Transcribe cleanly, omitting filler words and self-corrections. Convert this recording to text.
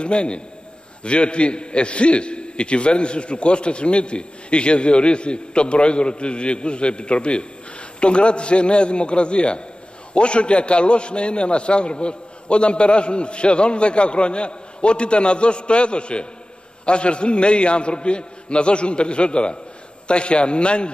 Διότι εσείς, η κυβέρνηση του Κώστα Σημίτη, είχε διορίσει τον πρόεδρο της Διοικούσας Επιτροπής. Τον κράτησε η Νέα Δημοκρατία. Όσο και καλός να είναι ένας άνθρωπος, όταν περάσουν σχεδόν 10 χρόνια, ό,τι ήταν να δώσει το έδωσε. Ας έρθουν νέοι άνθρωποι να δώσουν περισσότερα. Τα έχει ανάγκη.